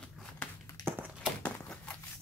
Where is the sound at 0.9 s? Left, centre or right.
Right.